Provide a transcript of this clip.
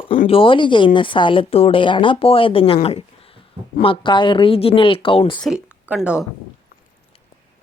ജോലി ചെയ്യുന്ന സ്ഥലത്തൂടെയാണ് പോയത് ഞങ്ങൾ. മക്കായ് റീജിയണൽ കൗൺസിൽ കണ്ടോ?